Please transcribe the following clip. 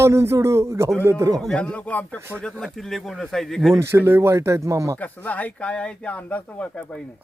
आणून सोडू गावलं तर मामा. नको आमच्या खोज्यात म्हणतील लय गोणस आहे ते. गोनशे लय वाईट आहेत मामा. कसलं आहे काय आहे ते अंदाज तर ओळखाय पाहिजे.